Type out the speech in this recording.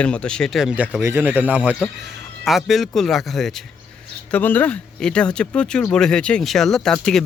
মতো, সেটাই আমি দেখাবো। এই জন্য এটার নাম হয়তো আপেল কুল রাখা হয়েছে। তো বন্ধুরা, এটা হচ্ছে প্রচুর বড় হয়েছে ইনশাআল্লাহ। তার থেকে।